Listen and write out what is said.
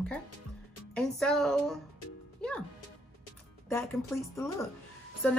Okay, and so yeah, that completes the look. So